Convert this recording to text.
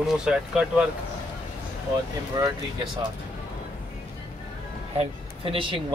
दोनों side cut work और embroidery के साथ फिनिशिंग।